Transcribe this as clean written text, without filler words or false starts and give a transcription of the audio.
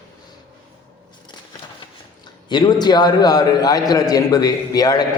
26/6/1980 வியாழக்கிழமை.